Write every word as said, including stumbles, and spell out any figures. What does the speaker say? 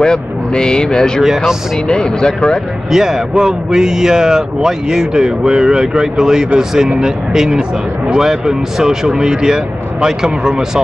Web name as your Yes. company name. Is that correct? Yeah, well, we, uh, like you do, we're uh, great believers in, in web and social media. I come from a